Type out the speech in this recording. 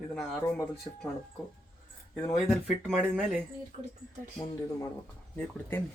ಇದನ್ನು RO ಮೊದಲು shift ಮಾಡಬೇಕು. ಇದನ್ನು ಒಯ್ದಲ್ಲಿ ಫಿಟ್ ಮಾಡಿದ ಮೇಲೆ ನೀರು ಕುಡಿತೀನಿ ತಡಿ. ಮುಂದೆ ಇದು ಮಾಡ್ಬೇಕು. ನೀರು ಕುಡಿತೇನೆ.